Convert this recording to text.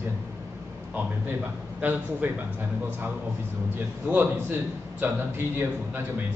件，哦，免费版，但是付费版才能够插入 Office 文件。如果你是转成 PDF，那就没。